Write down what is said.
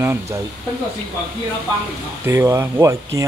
毋知。当作新冠去那帮你。对啊，我会惊。